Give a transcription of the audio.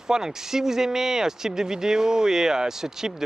Fois. Donc si vous aimez ce type de vidéo et ce type de